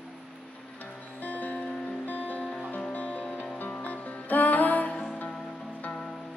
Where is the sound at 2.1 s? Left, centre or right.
Left.